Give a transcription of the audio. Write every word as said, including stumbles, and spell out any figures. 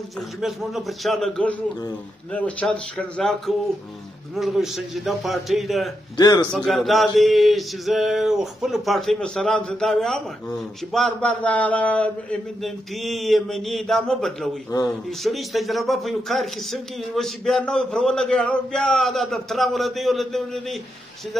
جمعیت موږ نه پر چا لګږو، نه و چا ته ښکنځا کوو. زموږ خو سنجیده پارټۍ ده. ډېره سنجیده. مګر دا دی چې زه خپلو پارټۍ مشرانو ته دا وایم چې بار بار دا ایم پي ایم ان دا مه بدلوئ. یو سړي چې تجربه په یو کار کې سوي، اوس بیا نوی پر ولګوي، هغه بیا دا دفتران ولدی ولدی ولدی چې.